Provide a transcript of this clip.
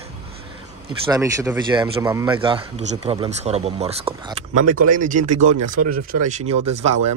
I przynajmniej się dowiedziałem, że mam mega duży problem z chorobą morską. Mamy kolejny dzień tygodnia. Sorry, że wczoraj się nie odezwałem.